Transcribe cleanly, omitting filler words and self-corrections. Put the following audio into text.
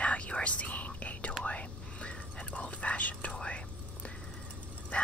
Now you are seeing a toy, an old-fashioned toy.